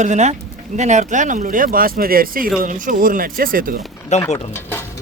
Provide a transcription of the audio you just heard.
வருதுன்னா இந்த நேரத்தில் நம்மளுடைய பாஸ்மதி அரிசி 20 நிமிஷம் ஊறின அரிசியை சேர்த்துக்கிறோம். தம் போட்டுருணும்.